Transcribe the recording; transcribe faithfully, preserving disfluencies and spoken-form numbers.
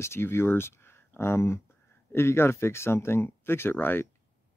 To you viewers, um, if you gotta fix something, fix it right.